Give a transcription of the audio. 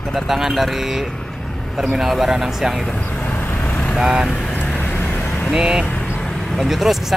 Kedatangan dari Terminal Baranangsiang itu. Dan ini lanjut terus ke sana.